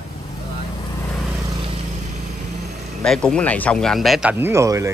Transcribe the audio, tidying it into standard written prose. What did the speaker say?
Bé cúng cái này xong rồi anh bé tỉnh người liền.